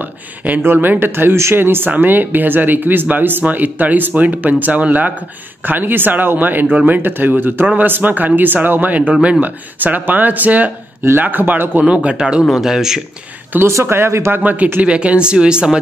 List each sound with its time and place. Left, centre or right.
0.7 s speech: right
11.8 s speech: right
13.7 s speech: right
14.3 s speech: right